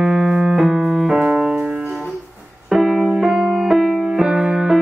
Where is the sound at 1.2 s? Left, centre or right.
Right.